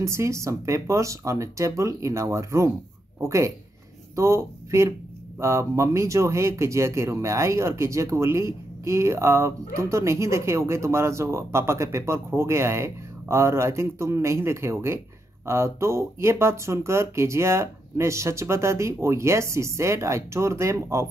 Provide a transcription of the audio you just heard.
See some papers on a table in our room. Okay, तो फिर mummy जो है केजिया के रूम में आई और केजिया को बोली कि तुम तो नहीं देखे होगे, तुम्हारा जो पापा का पेपर खो गया है और I think तुम नहीं देखे होगे। तो ये बात सुनकर केजिया ने सच बता दी। Oh yes, she said, I tore them off.